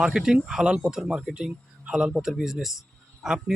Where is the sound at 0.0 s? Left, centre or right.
Centre.